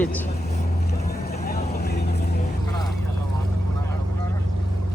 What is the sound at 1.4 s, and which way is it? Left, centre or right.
Vehicle, left.